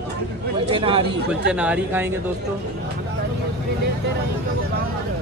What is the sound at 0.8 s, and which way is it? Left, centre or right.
Speech, centre.